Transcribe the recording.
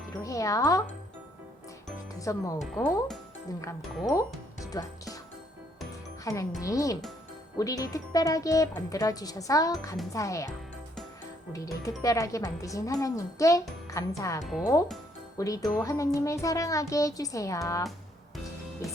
기로 해요. 두 손 모으고 눈 감고 기도할게요. 하나님, 우리를 특별하게 만들어 주셔서 감사해요. 우리를 특별하게 만드신 하나님께 감사하고 우리도 하나님을 사랑하게 해주세요.